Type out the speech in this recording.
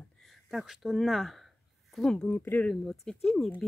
Так что на клумбу непрерывного цветения.